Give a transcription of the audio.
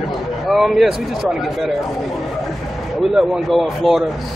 Yes, we just trying to get better every week. We let one go in Florida.